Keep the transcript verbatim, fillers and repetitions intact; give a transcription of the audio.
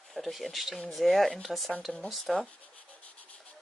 Dadurch entstehen sehr interessante Muster.